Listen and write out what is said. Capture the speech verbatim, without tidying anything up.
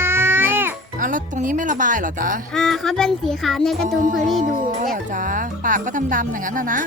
เนี่ยเอาแล้วตรงนี้ไม่ระบายเหรอจ๊ะ อ่าเขาเป็นสีขาวในการ์ตูนเพอรี่ดู อ๋อเหรอจ๊ะ ปากก็ดำๆอย่างนั้นนะนะ